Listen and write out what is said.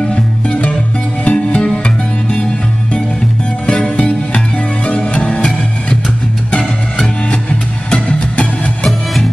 (no speech)